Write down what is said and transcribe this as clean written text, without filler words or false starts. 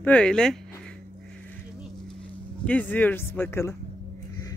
Böyle geziyoruz bakalım.